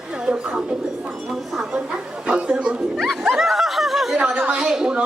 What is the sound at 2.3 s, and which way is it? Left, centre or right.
Speech, right.